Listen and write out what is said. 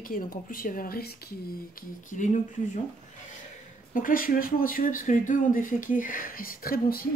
Donc en plus il y avait un risque qu'il ait une occlusion. Donc là je suis vachement rassurée parce que les deux ont déféqué et c'est très bon signe.